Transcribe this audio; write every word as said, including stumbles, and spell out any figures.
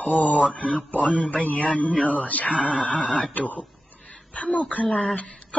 โทษหือปนไปยันเนอสาธุ พระโมคคัลลาก็